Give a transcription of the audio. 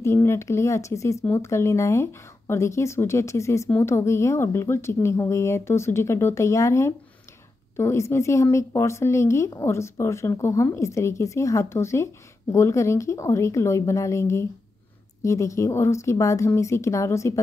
3 minute के लिए अच्छे से स्मूथ कर लेना है। और देखिए सूजी अच्छे से स्मूथ हो गई है और बिल्कुल चिकनी हो गई है। तो सूजी का डो तैयार है। तो इसमें से हम एक पोर्शन लेंगे और उस पोर्शन को हम इस तरीके से हाथों से गोल करेंगे और एक लोई बना लेंगे। ये देखिए, और उसके बाद हम इसे किनारों से।